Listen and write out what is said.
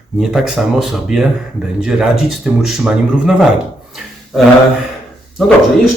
Nie tak samo sobie będzie radzić z tym utrzymaniem równowagi. No dobrze, jeszcze.